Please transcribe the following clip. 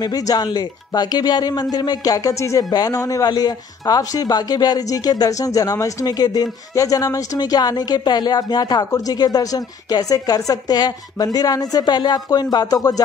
में भी जान ले। बांके बिहारी मंदिर में क्या क्या चीजें बैन होने वाली है, आप श्री बांके बिहारी जी के दर्शन जन्माष्टमी के दिन या जन्माष्टमी के आने के पहले आप यहाँ ठाकुर जी के दर्शन कैसे कर सकते हैं। मंदिर आने से पहले आपको इन बातों को।